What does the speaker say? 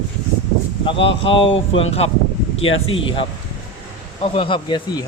แล้วก็เข้าเฟืองขับเกียร์4ครับ เข้าเฟืองขับเกียร์4